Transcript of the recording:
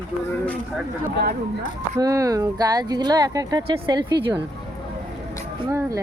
গাছগুলো এক একটা হচ্ছে সেলফি জোন, বুঝলে?